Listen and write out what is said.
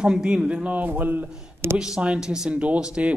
From Deen, they know, well, which scientists endorsed it?